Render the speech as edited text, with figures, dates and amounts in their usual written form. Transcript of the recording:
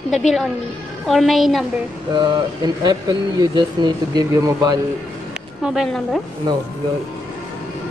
The bill only. Or my number? In Apple, you just need to give your mobile. Mobile number? No, your.